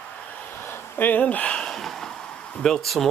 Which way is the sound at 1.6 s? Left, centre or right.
Centre.